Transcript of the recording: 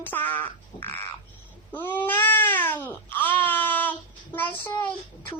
สะอาด นั่นเองมาช่วยถู